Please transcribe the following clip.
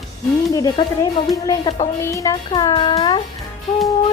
นี่เด็กๆก็จะได้มาวิ่งเล่นกันตรงนี้นะคะโอ้ย